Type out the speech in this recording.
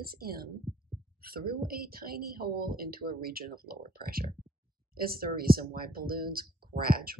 In through a tiny hole into a region of lower pressure. It's the reason why balloons gradually.